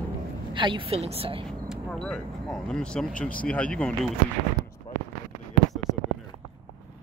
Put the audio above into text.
How you feeling, sir? All right, come on. Let me see. I'm trying to see how you gonna do with these banana spices and everything else that's up in there.